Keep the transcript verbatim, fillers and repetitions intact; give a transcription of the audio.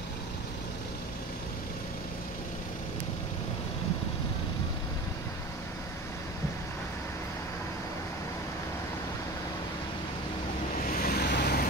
(no speech)